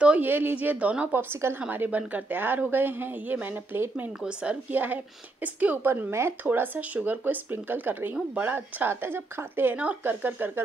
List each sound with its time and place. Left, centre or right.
0.2 s speech: right
1.3 s speech: right
1.7 s speech: right
4.2 s a woman's voice: centre
4.6 s speech: right